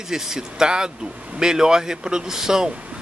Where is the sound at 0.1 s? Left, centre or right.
Centre.